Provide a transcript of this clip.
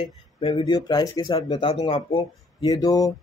मैं video price के साथ बता दूंगा आपको। ये दो।